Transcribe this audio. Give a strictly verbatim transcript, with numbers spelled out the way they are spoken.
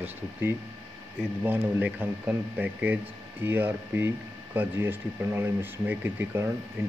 प्रस्तुति, विद्यमान लेखांकन package E R P का G S T प्रणाली में समेकितीकरण।